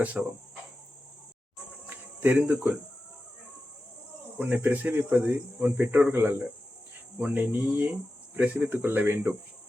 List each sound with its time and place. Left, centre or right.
0.0 s speech: centre
1.9 s cricket: centre
4.4 s speech: right